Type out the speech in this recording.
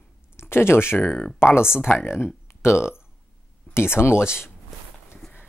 这就是巴勒斯坦人的底层逻辑。